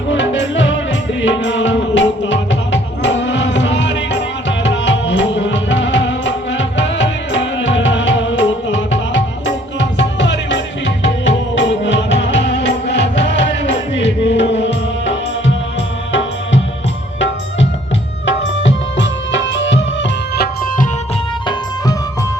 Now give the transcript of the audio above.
గుండెల్లో నిండినావు. ఓ తాత ఒక్కసారి కానరావా. ఒక్కసారి కానరావా. ఓ తాత ఒక్కసారి వచ్చి పో. ఓ తాత ఒక్కసారి వచ్చి పో.